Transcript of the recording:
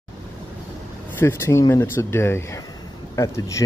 15 minutes a day at the gym.